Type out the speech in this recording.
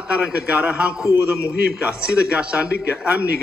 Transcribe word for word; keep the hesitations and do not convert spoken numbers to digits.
Qaranka, gaar ahaan kuwooda muhiimka ah sida gaashaandhigga, amniga.